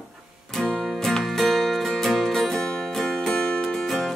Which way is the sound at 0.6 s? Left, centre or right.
Centre.